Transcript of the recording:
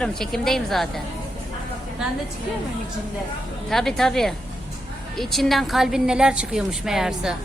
Çekimdeyim zaten. Ben de çıkıyor muyum içinde? Tabii tabii. İçinden kalbin neler çıkıyormuş meğerse.